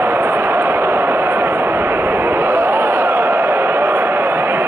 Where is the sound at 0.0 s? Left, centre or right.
Right.